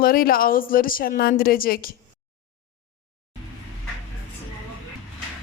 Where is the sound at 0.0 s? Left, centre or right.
Left.